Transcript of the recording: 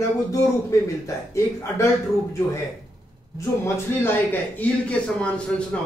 वो दो रूप में मिलता है। एक अडल्ट रूप जो है, जो मछली लायक है, ईल के समान संरचना।